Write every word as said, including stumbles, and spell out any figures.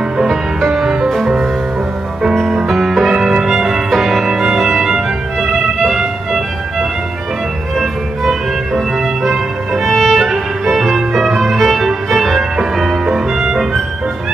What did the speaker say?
(no speech)